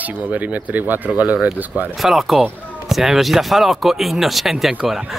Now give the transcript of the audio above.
Per rimettere i 4 gol per le due squadre. Falocco, se ne velocità Falocco, Innocenti ancora.